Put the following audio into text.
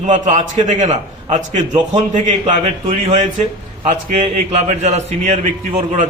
শুধুমাত্র আজকে থেকে না, আজকে যখন থেকে এই ক্লাবের তৈরি হয়েছে, আজকে এই ক্লাবের যারা সিনিয়র ব্যক্তিবর্গরা।